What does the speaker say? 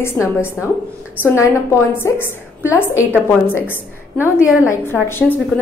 These numbers now. So 9 upon 6 plus 8 upon 6. Now they are like fractions. We're going to